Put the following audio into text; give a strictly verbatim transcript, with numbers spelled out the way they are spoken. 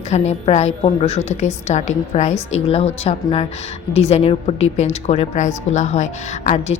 এখানে প্রায় পনেরোশো থেকে স্টার্টিং প্রাইস। এগুলো হচ্ছে আপনার ডিজাইনের উপর ডিপেন্ড করে প্রাইসগুলো হয়। আর যে।